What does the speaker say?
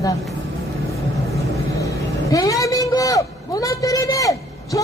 대한민국 무너뜨리는.